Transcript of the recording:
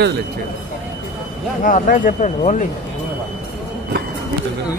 అట్లాగే చెప్పండి ఓన్లీ.